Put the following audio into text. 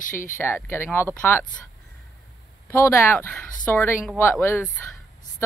She shed, getting all the pots pulled out, sorting what was still.